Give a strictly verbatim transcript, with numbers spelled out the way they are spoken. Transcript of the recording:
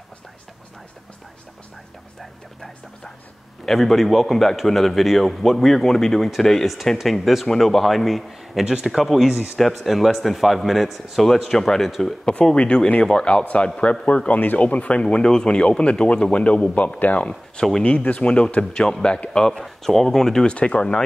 That was nice, that was nice, that was nice, that was nice, that was nice, that was nice, that was nice. Everybody, welcome back to another video. What we are going to be doing today is tinting this window behind me in just a couple easy steps in less than five minutes. So let's jump right into it. Before we do any of our outside prep work on these open framed windows, when you open the door, the window will bump down. So we need this window to jump back up. So all we're going to do is take our knife.